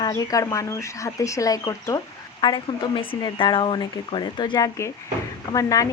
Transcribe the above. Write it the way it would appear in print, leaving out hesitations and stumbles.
আগেকার মানুষ হাতে সেলাই করতো, আর এখন তো মেশিনের দ্বারাও অনেকে করে। তো যাকে আমার নানি।